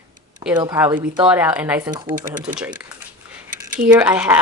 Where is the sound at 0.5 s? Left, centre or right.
Centre.